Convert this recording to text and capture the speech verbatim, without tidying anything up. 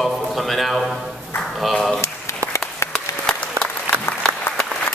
For coming out. Um,